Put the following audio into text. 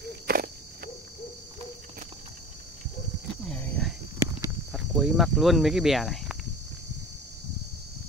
Phát cuối mắc luôn mấy cái bè này.